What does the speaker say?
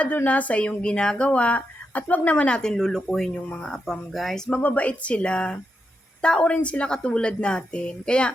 Na sa iyong ginagawa at wag naman natin lulukuhin yung mga apam, guys. Mababait sila. Tao rin sila katulad natin. Kaya